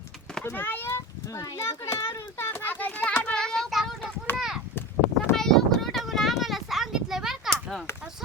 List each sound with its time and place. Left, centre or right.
0.5 s a child's voice: left
1.3 s a child's voice: left
1.5 s a child's voice: left
3.2 s child singing: centre
3.7 s child singing: centre
4.4 s a sound: centre
5.3 s a sound: centre
7.5 s chop: centre